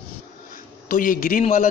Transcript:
तो ये ग्रीन वाला।